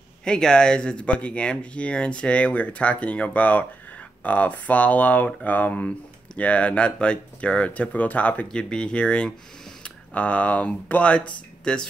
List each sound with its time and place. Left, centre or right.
0.2 s speech: centre